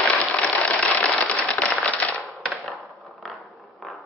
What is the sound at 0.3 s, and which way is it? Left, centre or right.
Engine, left.